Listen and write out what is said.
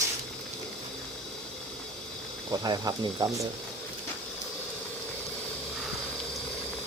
ขอถ่ายภาพนิ่งกำเด้อ